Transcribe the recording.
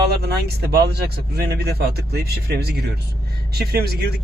Ağlardan hangisine bağlayacaksak üzerine bir defa tıklayıp şifremizi giriyoruz. Şifremizi girdik.